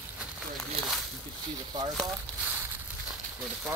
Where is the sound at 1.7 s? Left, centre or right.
Centre.